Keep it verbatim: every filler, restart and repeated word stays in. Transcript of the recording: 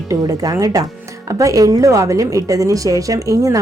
ഇട്ട് കൊടുക്കാം കേട്ടോ. അപ്പോൾ എള്ളും അവലും ഇട്ടതിന് ശേഷം ഇനി.